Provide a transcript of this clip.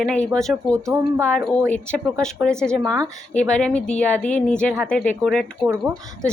না। এই বছর প্রথমবার ও ইচ্ছে প্রকাশ করেছে যে মা, এবারে আমি দিয়া দিয়ে নিজের হাতে ডেকোরেট করব। তো।